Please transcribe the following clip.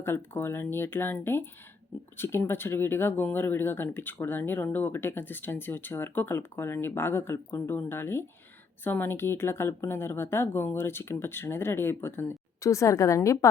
కలుపుకోవాలండి. ఎట్లా అంటే చికెన్ పచ్చడి విడిగా, గోంగూర విడిగా కనిపించకూడదండి. రెండు ఒకటే కన్సిస్టెన్సీ వచ్చే వరకు కలుపుకోవాలండి. బాగా కలుపుకుంటూ ఉండాలి. సో మనకి ఇట్లా కలుపుకున్న తర్వాత గోంగూర చికెన్ పచ్చడి అనేది రెడీ అయిపోతుంది. చూసారు కదండి.